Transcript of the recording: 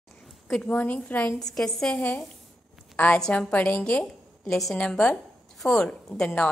Good morning friends, कैसे हैं? आज हम पढ़ेंगे lesson number 4, the.